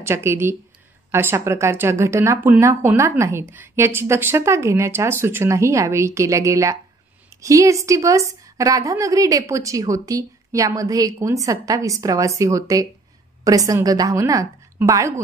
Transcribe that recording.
चर्चा केली. अशा प्रकारच्या घटना पुन्हा होणार नाहीत याची दक्षता घेण्याच्या सूचनाही यावेळी केल्या गेल्या. ही ST bus Radhanagari डेपोची होती. यामध्ये एकूण 27 प्रवासी होते. प्रसंग धावनात बाळगून.